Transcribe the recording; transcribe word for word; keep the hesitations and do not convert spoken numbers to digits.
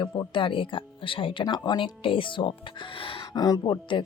পরতে। আর এই শাড়িটা না অনেকটাই সফট পরতে।